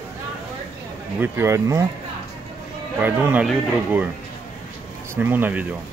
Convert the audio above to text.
Выпью одну, пойду налью другую. Сниму на видео.